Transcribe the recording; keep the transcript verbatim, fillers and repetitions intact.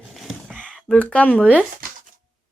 물감물.